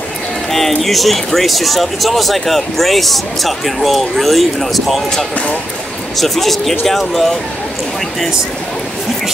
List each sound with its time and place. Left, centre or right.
0.5 s speech: centre
6.1 s speech: centre